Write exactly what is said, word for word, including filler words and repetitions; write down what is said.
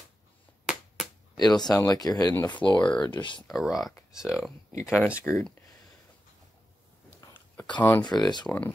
it'll sound like you're hitting the floor or just a rock. So you're kinda screwed. A con for this one.